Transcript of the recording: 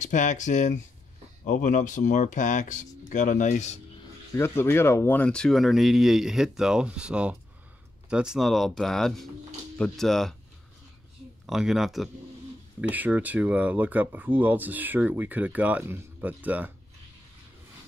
Packs in. Open up some more packs. Got a nice, we got a 1 in 288 hit though, so that's not all bad. But I'm gonna have to be sure to look up who else's shirt we could have gotten. But.